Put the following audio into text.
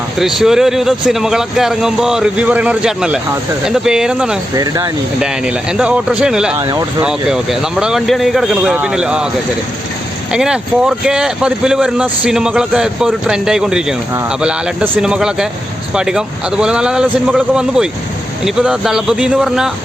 തൃശ്ശൂർ ഒരുവിധം സിനിമകളൊക്കെ ഇറങ്ങുമ്പോൾ റിവ്യൂ പറയുന്ന ഒരു ചേട്ടനല്ലേ? എന്താ പേരെന്താണ്? പേര് ഡാനി. ഡാനില. എന്താ ഓട്ടോറിക്ഷയാണ് അല്ലേ? ആ, ഞാൻ ഓട്ടോറിക്ഷ. ഓക്കെ. നമ്മുടെ വണ്ടിയാണ് ഈ കിടക്കുന്നത് പിന്നിൽ. ഓക്കെ, ശരി. എങ്ങനെ 4K പതിപ്പിൽ വരുന്ന സിനിമകളൊക്കെ ഇപ്പോൾ ഒരു ട്രെൻഡായിക്കൊണ്ടിരിക്കുകയാണ്. അപ്പോൾ ലാലേട്ടന്റെ സിനിമകളൊക്കെ സ്ഫടികം, അതുപോലെ നല്ല നല്ല സിനിമകളൊക്കെ വന്നു പോയി. ഇനിയിപ്പോൾ ദളപതി എന്ന് പറഞ്ഞ